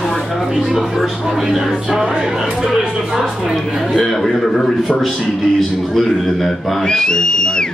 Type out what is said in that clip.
Copies of the first one in there too. All right, so there's the first one in there. Yeah, we had our very first CDs included in that box there tonight.